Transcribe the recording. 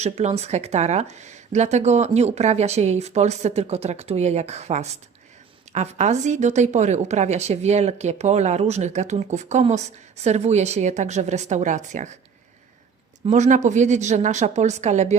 Plon z hektara, dlatego nie uprawia się jej w Polsce, tylko traktuje jak chwast. A w Azji do tej pory uprawia się wielkie pola różnych gatunków komos, serwuje się je także w restauracjach. Można powiedzieć, że nasza polska lebioda